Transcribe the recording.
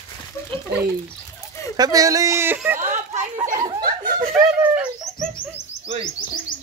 Happy Holi.